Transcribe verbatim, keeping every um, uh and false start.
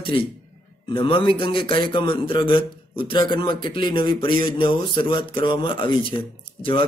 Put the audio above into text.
Three, Namami Gange કાર્યક્રમ અંતર્ગત ઉત્તરાખંડમાં કેટલી નવી પરિયોજનાઓ શરૂઆત કરવામાં આવી છે? જવાબ.